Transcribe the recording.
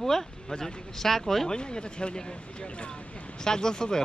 बुवा? हजुर। साग हो यो? होइन, यो त छेउलेको साग जस्तो त।